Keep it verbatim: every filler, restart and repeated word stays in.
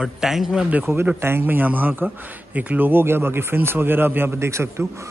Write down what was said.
और टैंक में आप देखोगे तो टैंक में यामाहा का एक लोगो गया, बाकी फिन्स वगैरह आप यहाँ पे देख सकते हो।